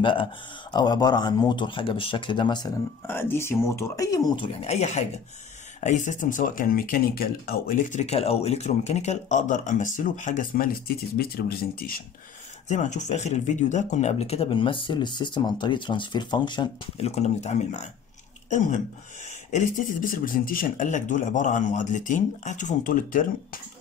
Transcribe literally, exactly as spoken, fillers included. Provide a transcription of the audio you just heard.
بقى، أو عبارة عن موتور، حاجة بالشكل ده مثلا، DC motor، اي موتور، يعني اي حاجة، اي system سواء كان mechanical أو electrical أو electromechanical، أقدر أمثلة بحاجة اسمها ال state space representation. زي ما هنشوف في آخر الفيديو ده، كنا قبل كده بنمثل ال system عن طريق transfer function اللي كنا بنتعامل معاه. المهم، ال state space representation قال لك دول عبارة عن معادلتين هتشوفهم طول الترم.